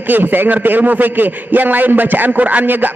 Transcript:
Fikih, saya ngerti ilmu fikih. Yang lain bacaan Qurannya gak